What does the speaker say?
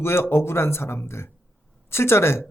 누구의 억울한 사람들. 7절에.